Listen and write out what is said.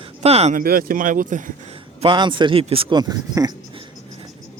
Та, на бюветі має бути пан Сергій Піскун.